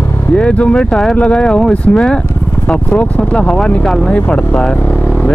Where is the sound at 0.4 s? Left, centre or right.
Centre.